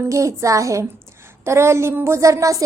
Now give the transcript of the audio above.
घ्यायचं आहे. तर लिंबू जर नसेल.